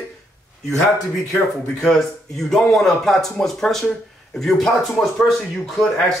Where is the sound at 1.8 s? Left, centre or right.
Centre.